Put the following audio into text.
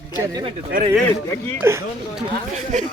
अरे.